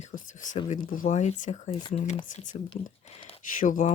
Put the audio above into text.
Це все відбувається, хай з ними все це буде. Що вам.